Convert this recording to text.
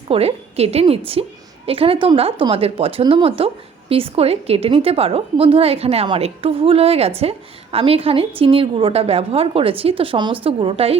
করে কেটে নিচ্ছি। এখানে তোমরা তোমাদের পছন্দ মতো পিস করে কেটে নিতে পারো। বন্ধুরা, এখানে আমার একটু ভুল হয়ে গেছে, আমি এখানে চিনির গুঁড়োটা ব্যবহার করেছি, তো সমস্ত গুঁড়োটাই।